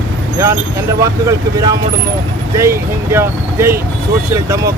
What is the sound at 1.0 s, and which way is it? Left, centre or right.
Speech, centre.